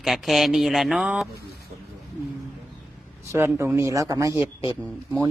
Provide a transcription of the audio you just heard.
ก็แค่นี้ละเนาะ ส่วนตรงนี้เราก็มาเฮ็ดเป็นโม